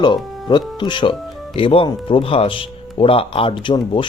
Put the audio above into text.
প্রত্যুষ এবং প্রভাস, ওরা 8 জন।